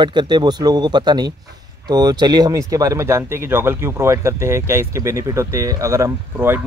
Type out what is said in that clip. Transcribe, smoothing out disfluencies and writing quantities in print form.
करते हैं बहुत से लोगों को पता नहीं। तो चलिए हम इसके बारे में जानते हैं कि जॉगल क्यों प्रोवाइड करते हैं, क्या इसके बेनिफिट होते हैं, अगर हम प्रोवाइड।